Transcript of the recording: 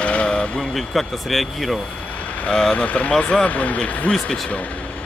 Будем говорить, как-то среагировав на тормоза, будем говорить, выскочил.